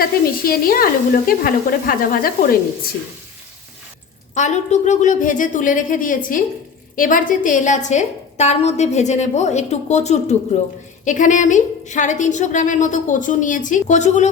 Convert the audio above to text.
সাথে মিশিয়ে নিয়ে আলুগুলোকে ভালো করে ভাজা ভাজা করে নিচ্ছি। আলুর টুকরোগুলো ভেজে তুলে রেখে দিয়েছি। এবার যে তেল আছে তার মধ্যে ভেজে নেব একটু কচুর টুকরো। এখানে আমি 350 গ্রামের মতো কচু নিয়েছি। কচুগুলো